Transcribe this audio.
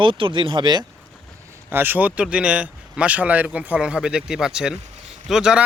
70 দিন হবে, 70 দিনে মাশাআল্লাহ এরকম ফলন হবে, দেখতেই পাচ্ছেন। তো যারা